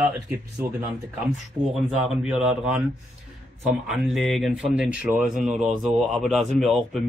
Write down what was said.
Es gibt sogenannte Kampfspuren, sagen wir da dran, vom Anlegen, von den Schleusen oder so. Aber da sind wir auch bemüht.